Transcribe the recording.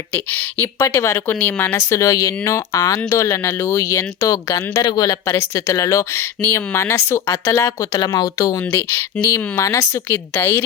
ఇప్పటి వరకు నీ మనసులో ఎన్నో ఆందోళనలు, ఎంతో గందరగోళ పరిస్థితులలో నీ మనసు అతలాకుతలమవుతూ ఉంది. నీ మనసుకి ధైర్యం.